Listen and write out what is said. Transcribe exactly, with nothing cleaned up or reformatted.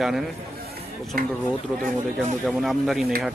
জানেন প্রচণ্ড রোদ, রোদের মধ্যে কিন্তু তেমন আমদানি নেই হাট।